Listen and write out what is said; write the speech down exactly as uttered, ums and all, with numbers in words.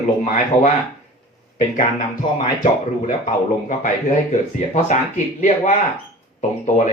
ลมไม้เพราะว่า เป็นการนำท่อไม้เจาะรูแล้วเป่าลมเข้าไปเพื่อให้เกิดเสียงภาษาอังกฤษเรียกว่าตรงตัวเลย